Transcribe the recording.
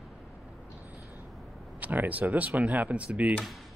All right, so this one happens to be